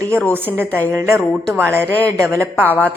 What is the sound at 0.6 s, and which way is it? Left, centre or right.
Speech, right.